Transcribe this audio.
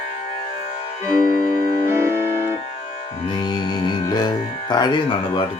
നീല താഴെ നിന്നാണ് പാട്ട്.